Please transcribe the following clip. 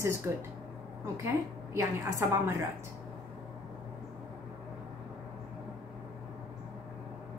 Is good. Okay، يعني 7 مرات.